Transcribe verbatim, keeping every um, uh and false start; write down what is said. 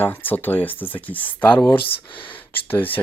Co to jest? To jest jakiś Star Wars? Czy to jest